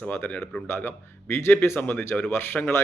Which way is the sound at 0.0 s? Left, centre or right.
Left.